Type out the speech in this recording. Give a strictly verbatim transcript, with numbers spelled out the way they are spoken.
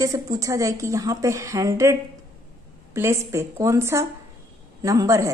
जैसे पूछा जाए कि यहाँ पे हंड्रेड प्लेस पे कौन सा नंबर है।